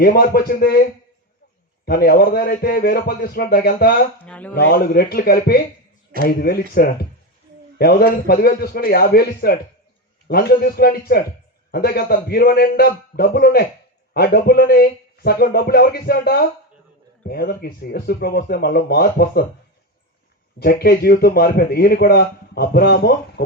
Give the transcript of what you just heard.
ఏ మార్పు వచ్చింది? తను ఎవరి దగ్గర అయితే 1000 రూపాయలు తీసుకున్నాడు దానికి ఎంత? 4 రెట్లు కలిపి 5,000 ఇచ్చాడంట. ఎవరి దగ్గర 10,000 తీసుకుని 50,000 ఇచ్చాడు. లంచం తీసుకున్నాడు ఇచ్చాడు. అంతేకాదు తన బీరువా నిండా డబ్బులు ఉన్నాయి. ఆ డబ్బుల్లోని సగం డబ్బులు ఎవరికి ఇచ్చాడంట? పేదలకు ఇస్తే. యేసు ప్రభు వస్తే మళ్ళీ మార్పు వస్తుంది. జక్కే జీవితం మారిపోయింది. ఈయన కూడా అబ్రాము.